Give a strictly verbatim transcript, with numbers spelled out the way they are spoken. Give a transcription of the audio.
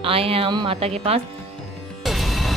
आए हैं हम माता के पास।